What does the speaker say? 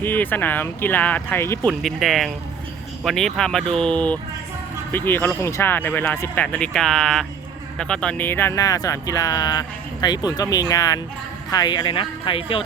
ที่สนามกีฬาไทยญี่ปุ่นดินแดง วันนี้พามาดู พิธีเคารพธงชาติในเวลา 18 นาฬิกา แล้วก็ตอนนี้ด้านหน้าสนามกีฬาไทยญี่ปุ่นก็มีงานไทยอะไรนะ ไทยเที่ยว